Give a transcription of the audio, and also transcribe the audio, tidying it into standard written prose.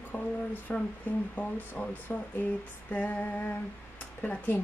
Color is from Pinholes also. It's the Platine.